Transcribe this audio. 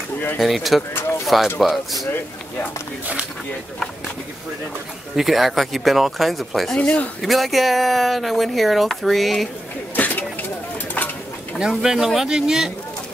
And he took $5. You can act like you've been all kinds of places. I know. You'd be like, yeah, and I went here in 03. Never been to London yet?